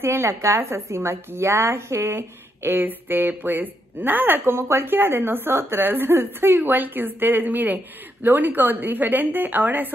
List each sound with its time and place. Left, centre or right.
0.0 s a woman's voice: right